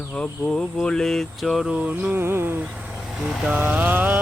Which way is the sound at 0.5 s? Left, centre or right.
Centre.